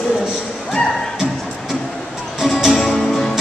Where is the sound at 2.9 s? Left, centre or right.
Left.